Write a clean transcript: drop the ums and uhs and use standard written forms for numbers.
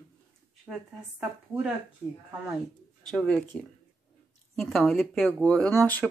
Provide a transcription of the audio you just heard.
Deixa eu ver até se tá por aqui. Calma aí. Deixa eu ver aqui. Então, ele pegou... Eu não achei.